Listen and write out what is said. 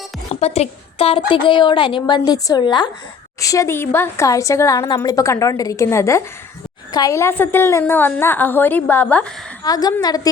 അപ്പോൾ തൃക്കാർത്തികയോടനുബന്ധിച്ചുള്ള ലക്ഷദീപ കാഴ്ചകളാണ് നമ്മളിപ്പോൾ കണ്ടുകൊണ്ടിരിക്കുന്നത്. കൈലാസത്തിൽ നിന്ന് വന്ന അഹോരി ബാബ യാഗം നടത്തി.